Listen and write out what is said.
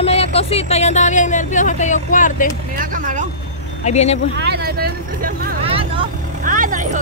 Media cosita y andaba bien nerviosa que yo guarde. Mira, camarón. Ahí viene, pues. Ay, no, estoy bien entusiasmada. Ah, no. Ay, no, hijo.